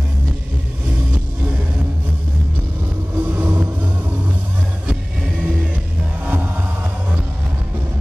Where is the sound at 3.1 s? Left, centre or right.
Right.